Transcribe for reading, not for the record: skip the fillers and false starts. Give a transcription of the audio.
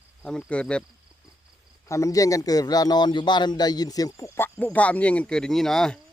ให้มันเกิดแบบ ให้มันแย่งกันเกิดเวลานอนอยู่บ้านให้มันได้ยินเสียงปุ๊บปะปุ๊บปะมันแย่งกันเกิดอย่างนี้นะ